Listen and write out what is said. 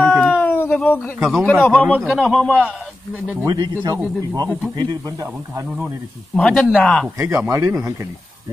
Ka zo Ka zauna kana fama kana fama. Wai da yake cewa uku igwa uku, kai dai banda abinka hannu nawa ne da shi? Madalla. To kai ga ma renin hankali.